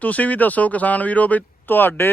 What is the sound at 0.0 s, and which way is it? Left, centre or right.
Speech, left.